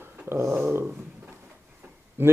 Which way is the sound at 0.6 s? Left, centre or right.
Right.